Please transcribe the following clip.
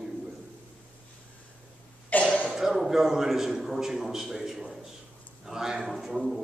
With. The federal government is encroaching on states' rights, and I am a firm